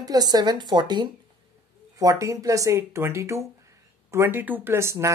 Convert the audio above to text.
Plus 7, 14, 14 plus 8, 22, 22 plus 9.